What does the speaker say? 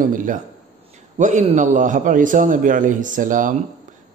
വ ഇന്നല്ലാഹ, അപ്പോൾ ഈസാ നബി അലൈഹിസ്സലാം.